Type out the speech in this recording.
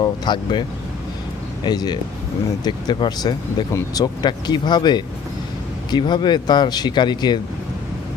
থাকবে। এই যে দেখতে পারছে, দেখুন চোখটা কিভাবে কিভাবে তার শিকারীকে।